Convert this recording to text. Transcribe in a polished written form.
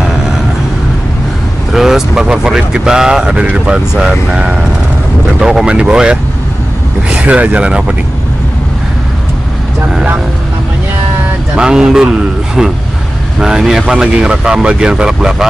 Terus tempat favorit kita ada di depan sana. Kalian tahu komen di bawah ya. Kira-kira jalan apa nih? Jamblang namanya Jalan Mangdul. Nah, ini Evan lagi ngerekam bagian velg belakang.